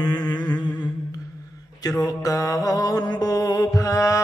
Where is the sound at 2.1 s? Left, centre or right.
Left.